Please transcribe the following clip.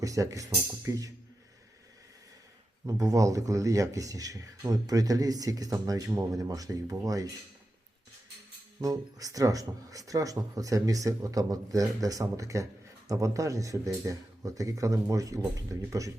Якось якісного купіть. Ну, бувало, коли якісніші. Ну, про італійці якісь там навіть мови нема, що їх бувають. Ну, страшно, страшно. Оце місце, отам, от де саме таке навантаження сюди йде, от такі крани можуть і лопнути. Мені пишуть.